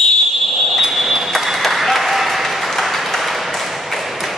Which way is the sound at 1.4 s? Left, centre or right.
Centre.